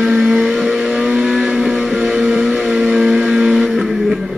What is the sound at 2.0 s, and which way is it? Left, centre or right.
Music, centre.